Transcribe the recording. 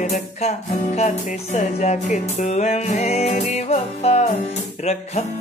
रखा अक्खा ते सजा के तू है मेरी वफा रखा।